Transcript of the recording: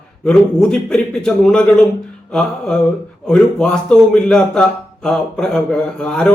വെറും ഊതിപ്പെരിപ്പിച്ച നുണകളും ഒരു വാസ്തവമില്ലാത്ത.